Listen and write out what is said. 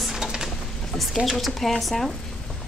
Of the schedule to pass out.